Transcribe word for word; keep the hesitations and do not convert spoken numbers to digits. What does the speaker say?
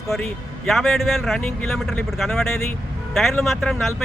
కోరి. యాభై ఏడు వేలు రన్నింగ్ కిలోమీటర్లు ఇప్పుడు కనబడేది. టైర్లు మాత్రం నలభై.